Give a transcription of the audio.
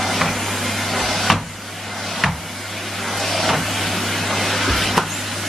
(no speech)